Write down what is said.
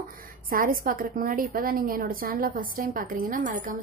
சாரீஸ் பார்க்குறதுக்கு முன்னாடி இப்போ தான் நீங்கள் என்னோட சேனலை ஃபஸ்ட் டைம் பார்க்குறீங்கன்னா மறக்காம.